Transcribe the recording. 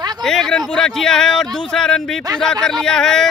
एक रन पूरा किया है और दूसरा रन भी पूरा कर लिया है।